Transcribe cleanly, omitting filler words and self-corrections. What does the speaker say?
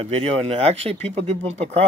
Video, and actually people do bump across.